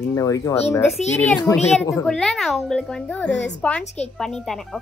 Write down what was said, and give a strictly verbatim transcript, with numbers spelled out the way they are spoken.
இன்ன வரைக்கும் வரல. இந்த சீரியல் முடியறதுக்குள்ள நான் உங்களுக்கு வந்து ஒரு ஸ்பாஞ்ச் கேக் பண்ணி தரேன்.